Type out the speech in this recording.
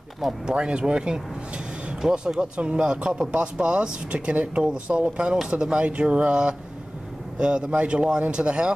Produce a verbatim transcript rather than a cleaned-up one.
If my brain is working. We've also got some uh, copper bus bars to connect all the solar panels to the major uh, uh, the major line into the house.